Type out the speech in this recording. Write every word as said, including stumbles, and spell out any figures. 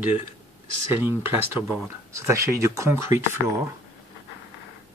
The ceiling plasterboard. So it's actually the concrete floor.